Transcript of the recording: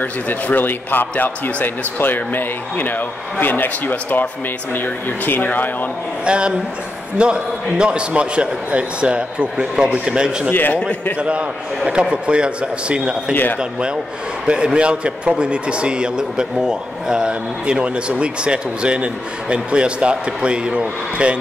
Jerseys that's really popped out to you, saying this player may, be a next U.S. star for me, somebody you're keen your eye on? Not as much that it's appropriate probably to mention at the moment. There are a couple of players that I've seen that I think have done well, but in reality I probably need to see a little bit more. And as the league settles in and players start to play, 10,